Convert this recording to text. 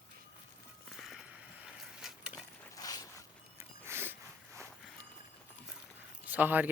Saharga.